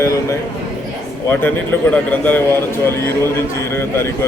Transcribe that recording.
ఉన్నాయి. వాటన్నింటిలో కూడా గ్రంథాలయ వారోత్సవాలు ఈ రోజు నుంచి 20 తారీఖు.